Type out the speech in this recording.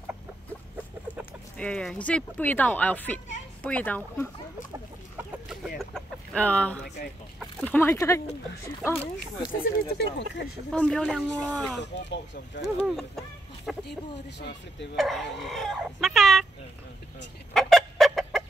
Yeah. He said put it down, I'll feed. Put it down. Yeah. Oh my god. Oh, 这边好看。哦，很漂亮哦。 The whole box of dry Flip table, this one. Flip table. 那个。